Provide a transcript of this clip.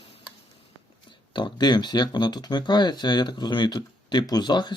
Так, дивимося, як вона тут вмикається. Я так розумію, тут типу захист.